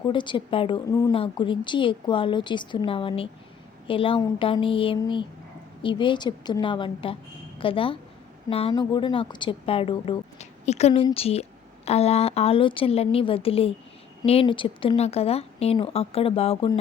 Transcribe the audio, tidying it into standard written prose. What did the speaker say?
కూడా చెప్పాడు నువ్వు నా గురించి ఎక్కువ ఆలోచిస్తున్నావని. ఎలా ఉంటాను ఏమి ఇవే చెప్తున్నావంట కదా! నాన్న కూడా నాకు చెప్పాడు. ఇకనుంచి అలా ఆలోచనలన్నీ వదిలెయ్. నేను చెప్తున్నా కదా, నేను అక్కడ బాగున్నాను.